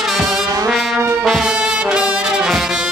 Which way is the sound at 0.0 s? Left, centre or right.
Centre.